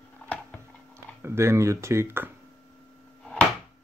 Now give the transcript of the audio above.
Then you take.